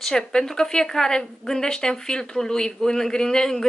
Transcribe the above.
Ce? Pentru că fiecare gândește în filtrul lui,